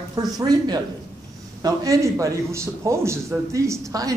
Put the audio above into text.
Per 3 million. Now, anybody who supposes that these tiny